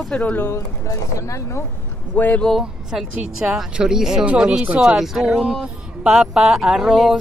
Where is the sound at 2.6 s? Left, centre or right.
Centre.